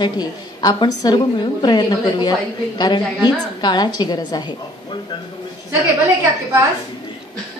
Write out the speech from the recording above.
साठी आपण सर्व मिळून प्रयत्न करूयात, कारण हीच काळाची गरज आहे. सर, केबल है क्या आपके पास?